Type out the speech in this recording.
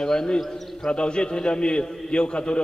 Войны, продолжителями дел, которые